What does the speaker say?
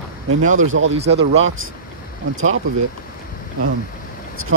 And now there's all these other rocks on top of it. It's